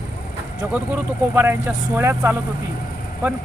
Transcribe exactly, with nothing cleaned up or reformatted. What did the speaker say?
जगद्गुरू तुकोबारायांच्या सोहळ्यात चालत होती, पण.